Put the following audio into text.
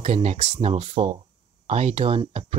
Okay, next, number 4. I don't appreciate.